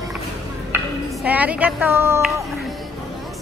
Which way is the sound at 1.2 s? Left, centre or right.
Centre.